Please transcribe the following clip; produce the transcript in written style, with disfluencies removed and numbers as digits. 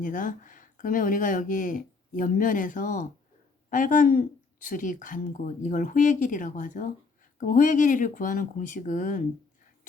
그러면 우리가 여기 옆면에서 빨간 줄이 간 곳, 이걸 호의 길이라고 하죠. 그럼 호의 길이를 구하는 공식은